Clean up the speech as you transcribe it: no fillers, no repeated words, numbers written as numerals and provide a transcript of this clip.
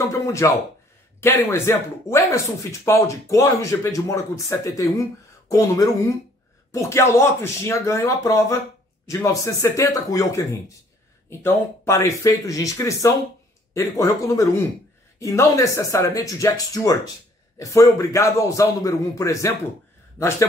Campeão mundial. Querem um exemplo? O Emerson Fittipaldi corre o GP de Mônaco de 71 com o número 1, porque a Lotus tinha ganho a prova de 1970 com o Jochen Rindt. Então, para efeitos de inscrição, ele correu com o número 1. E não necessariamente o Jack Stewart foi obrigado a usar o número 1, por exemplo, nas